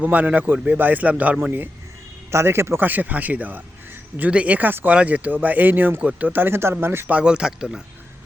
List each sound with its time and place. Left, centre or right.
0.0 s speech: centre
7.1 s speech: centre